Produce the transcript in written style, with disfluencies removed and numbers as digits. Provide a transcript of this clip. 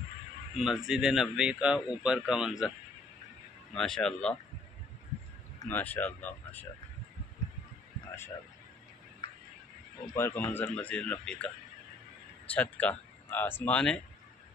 मस्जिद नबवी का ऊपर का मंज़र, माशाअल्लाह माशाअल्लाह माशाअल्लाह माशाअल्लाह। ऊपर का मंज़र मस्जिद नबवी का, छत का आसमान है।